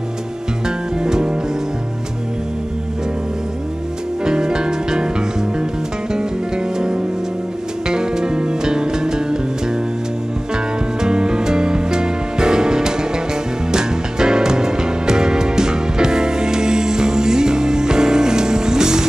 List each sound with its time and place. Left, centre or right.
0.7 s music: centre
4.2 s music: centre
7.9 s music: centre
10.5 s music: centre